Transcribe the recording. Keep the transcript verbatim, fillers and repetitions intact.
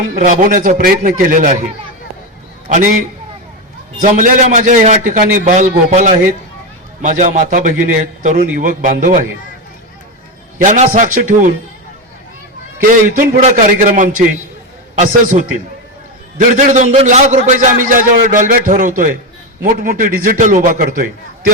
राबवण्याचा प्रयत्न केलेला आहे आणि जमलेल्या माझ्या ह्या ठिकाणी बाल गोपाल आहेत, माझ्या माता भगिनी आहेत, तरुण युवक बांधव आहेत, यांना साक्ष ठेवून की इथून पुढे कार्यक्रम आमचे असंच होतील. दीड दीड दोन दोन लाख रुपयाचे आम्ही ज्या ज्यावेळी डॉल्ब्या ठरवतोय, मोठमोठे डिजिटल उभा करतोय ते.